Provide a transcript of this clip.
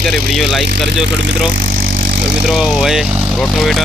કરે, video like કરજો ખેડૂત મિત્રો. તો મિત્રો, હવે રોટોવેટર.